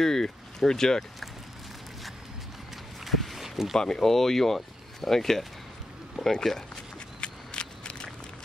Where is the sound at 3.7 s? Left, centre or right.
Centre.